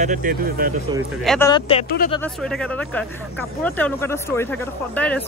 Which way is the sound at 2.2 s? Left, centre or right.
Centre.